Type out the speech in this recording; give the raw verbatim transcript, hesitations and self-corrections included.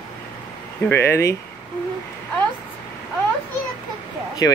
You ready? Mm-hmm. I want, I want to see the picture.